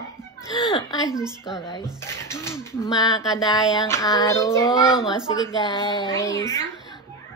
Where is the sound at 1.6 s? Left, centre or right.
Centre.